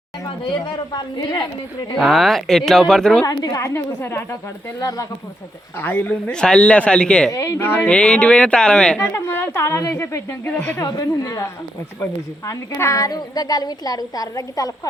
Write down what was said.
20 రూపాయలు మీకు రిటర్న్. ఎట్లా అవుపడతారు? అంటే ఆడనే కూర్చోరు ఆటో కాడ తెల్లారి దాకా పుడుతుంది. ఆయిల్ ఉంది. సల్లె సలికే ఏ ఇంటి పోయినా తాళమే. అంటే మొదలు తాళాలు వేసే పెట్టినాం, ఇది ఒకటి ఓపెన్ ఉంది ఈడ. మంచి పని చేసి. అందుకని. కాదు, గగ్గలు ఇట్లా అడుగుతారు రగ్గి తలకు.